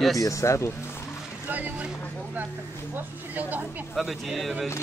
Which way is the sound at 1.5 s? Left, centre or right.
Right.